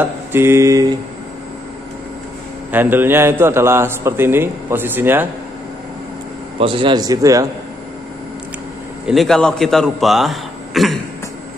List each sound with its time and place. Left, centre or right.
0.0 s a man's voice: centre
2.7 s a man's voice: centre
6.6 s a man's voice: right
9.0 s a man's voice: centre